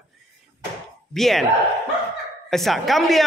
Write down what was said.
Bien. Esa, cambia.